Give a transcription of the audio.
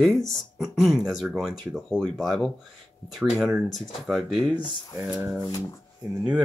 Days, as we're going through the Holy Bible in 365 days, and in the New